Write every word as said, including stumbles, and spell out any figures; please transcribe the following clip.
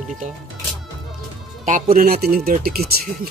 Dito. Tapon na natin yung dirty kitchen.